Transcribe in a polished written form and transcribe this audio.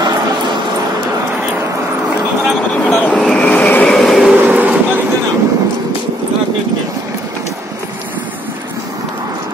बना के डालो। पूरा लिख देना, पूरा खेत के।